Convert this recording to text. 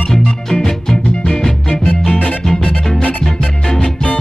(no speech)